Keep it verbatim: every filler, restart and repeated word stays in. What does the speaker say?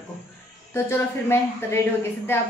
तो चलो फिर मैं तो रेडी होके सीधे आप।